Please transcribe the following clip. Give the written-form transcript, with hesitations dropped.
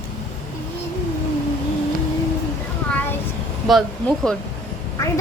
বল, মুখ খোল।